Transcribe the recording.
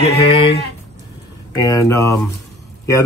Get hay, and yeah,